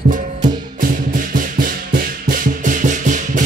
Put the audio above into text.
(no speech)